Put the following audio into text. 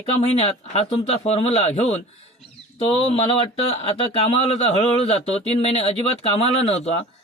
एका महिन्यात हा तुमचा फॉर्म्युला घेऊन तो मला वाटतं आता कामाला तर हळूहळू जातो. 3 महिने अजिबात कामाला नव्हता.